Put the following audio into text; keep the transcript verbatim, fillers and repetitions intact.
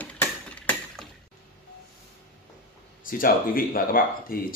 Xin chào quý vị và các bạn. Thì